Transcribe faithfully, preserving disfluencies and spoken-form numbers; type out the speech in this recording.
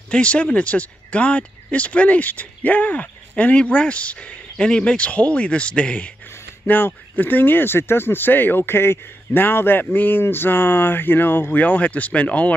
Day seven, it says, God is finished. Yeah. And he rests and he makes holy this day. Now, the thing is, it doesn't say, okay, now that means, uh, you know, we all have to spend all our